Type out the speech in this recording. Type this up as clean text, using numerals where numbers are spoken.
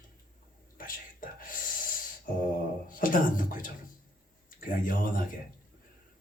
마셔야겠다. 설탕 안 넣고요, 저는. 그냥 연하게.